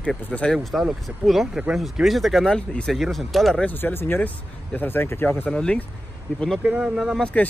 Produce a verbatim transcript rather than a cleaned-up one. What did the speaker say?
Que pues les haya gustado lo que se pudo. Recuerden suscribirse a este canal y seguirnos en todas las redes sociales, señores. Ya saben que aquí abajo están los links. Y pues no queda nada más que decir.